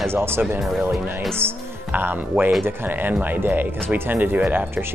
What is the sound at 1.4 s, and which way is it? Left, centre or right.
Speech, right.